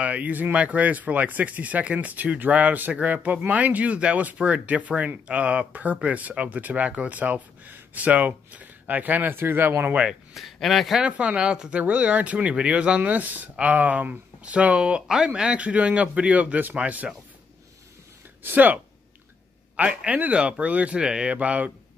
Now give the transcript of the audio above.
Using microwaves for like 60 seconds to dry out a cigarette, but mind you, that was for a different purpose of the tobacco itself. So I kind of threw that one away. And I kind of found out that there really aren't too many videos on this. So I'm actually doing a video of this myself. So I ended up earlier today about